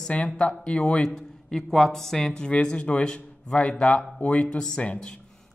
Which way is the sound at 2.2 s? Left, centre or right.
Centre.